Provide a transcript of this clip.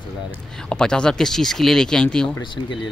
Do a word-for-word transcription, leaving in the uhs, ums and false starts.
और पचास हज़ार किस चीज़ के लिए लेके आई थी वो? ऑपरेशन के लिए।